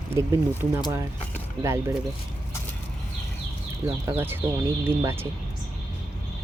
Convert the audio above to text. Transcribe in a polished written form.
দেখবেন নতুন আবার ডাল বেরোবে। লঙ্কা গাছ তো অনেক দিন বাঁচে।